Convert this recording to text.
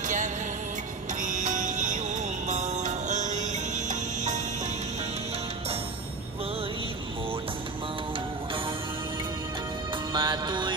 Chăng vì yêu màu ấy với một màu hồng mà tôi.